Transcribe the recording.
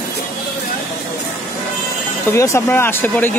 তো ভিউয়ার্স, আপনারা আসলে পরে।